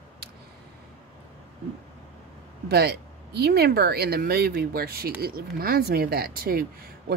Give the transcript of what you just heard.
But you remember in the movie where she, it reminds me of that too, where